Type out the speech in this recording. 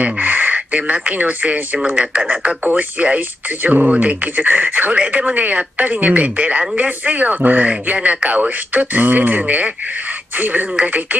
で、牧野選手もなかなかこう試合出場できず、それでもね、やっぱりね、ベテランですよ。嫌な顔一つせずね、自分ができ